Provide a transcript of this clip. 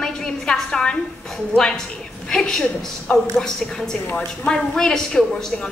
My dreams, Gaston? Plenty. Picture this, a rustic hunting lodge, my latest skill roasting on